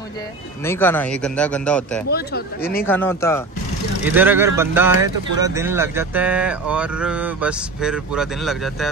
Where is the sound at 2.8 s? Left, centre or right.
Centre.